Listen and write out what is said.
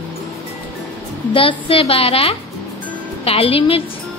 10 से 12 काली मिर्च।